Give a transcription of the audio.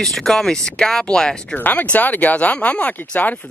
Used to call me Sky Blaster. I'm excited, guys. I'm like excited for